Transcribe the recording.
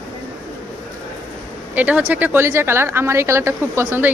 এটা হচ্ছে একটা কলিজা কালার, আমার এই কালারটা খুব পছন্দ।